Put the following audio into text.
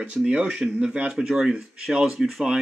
In the ocean. The vast majority of shells you'd find